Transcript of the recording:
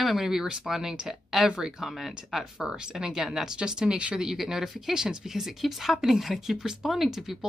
I'm going to be responding to every comment at first. And again, that's just to make sure that you get notifications, because it keeps happening that I keep responding to people.